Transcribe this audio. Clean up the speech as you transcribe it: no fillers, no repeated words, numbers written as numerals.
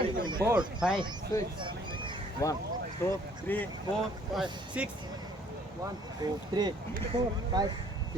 4, 5, 6, 1, 2, 3, 4, 5, 6, 1, 2, 3, 4, 5.